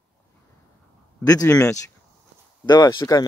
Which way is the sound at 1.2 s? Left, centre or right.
Centre.